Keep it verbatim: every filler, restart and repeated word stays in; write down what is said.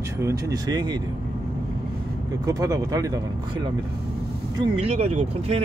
천천히 서행해야 돼요. 급하다고 달리다가는 큰일 납니다. 쭉 밀려가지고 컨테이너.